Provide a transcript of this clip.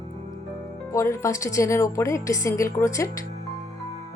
পরের 5টি চেনের ওপরে একটি সিঙ্গেল ক্রোচেট।